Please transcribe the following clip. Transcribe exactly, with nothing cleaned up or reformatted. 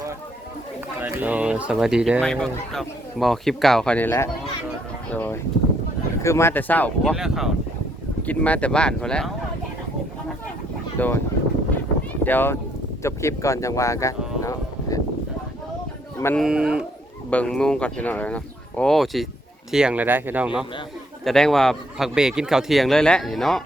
โดยสวัสดีเด้อ ไม่บอกกับ บอกคลิปเก่าเขานี่แหละ โดย คือมาแต่เช้าผม กินแล้วเขา กินมาแต่บ้านพอแล้ว โดย เดี๋ยวจบคลิปก่อนจังว่ากันเนาะมันเบิ่งโมงก่อนพี่น้องเอ้ยเนาะโอ้สิเที่ยงเลยได้พี่น้องเนาะจะได้ว่าพักเบรกกินข้าวเที่ยงเลยแหละนี่เนาะ